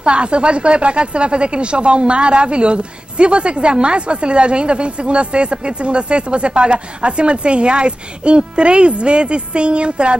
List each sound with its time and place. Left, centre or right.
0.0 s speech: right